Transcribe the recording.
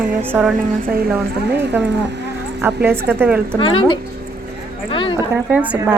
Surrounding అంతా ఇలా ఉంటుంది. ఇక మేము ఆ ప్లేస్కి అయితే వెళ్తున్నాము. ఓకేనా ఫ్రెండ్స్, బాయ్.